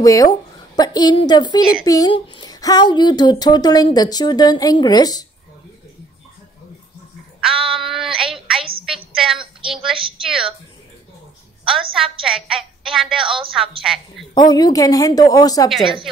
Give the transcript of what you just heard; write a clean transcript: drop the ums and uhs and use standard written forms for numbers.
Well, but in the Philippines, how you to tutoring the children English? I speak them English too. All subject. I handle all subject. Oh, you can handle all subject.